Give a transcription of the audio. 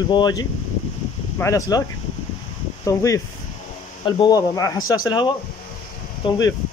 البواجي مع الأسلاك، تنظيف البوابة مع حساس الهواء، تنظيف.